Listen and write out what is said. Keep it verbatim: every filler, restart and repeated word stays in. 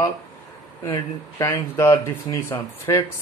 Times the definition. Fraction.